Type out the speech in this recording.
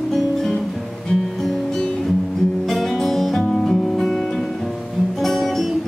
(no speech)